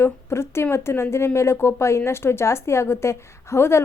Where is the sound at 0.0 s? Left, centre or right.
Left.